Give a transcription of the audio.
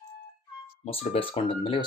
ಮೊಸರು ಬೆರೆಸ್ಕೊಂಡಾದ್ಮೇಲೆ.